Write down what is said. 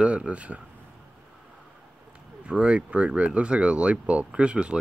That's a bright, bright red. Looks like a light bulb, Christmas light.